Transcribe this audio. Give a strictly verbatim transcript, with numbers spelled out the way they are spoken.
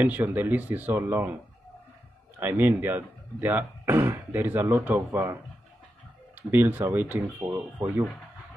Mention the list is so long. I mean, there there there is a lot of uh, bills are waiting for for you.